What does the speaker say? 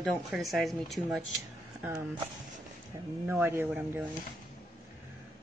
Don't criticize me too much. I have no idea what I'm doing.